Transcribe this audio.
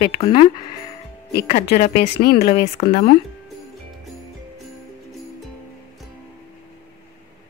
పెట్టుకున్న ఈ ఖర్జూరా పేస్ట్ని ఇందులో వేసుకుందాము.